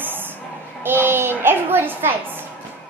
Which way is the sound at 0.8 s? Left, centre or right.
Right.